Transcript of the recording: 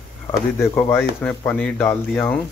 अभी देखो भाई इसमें पनीर डाल दिया हूँ।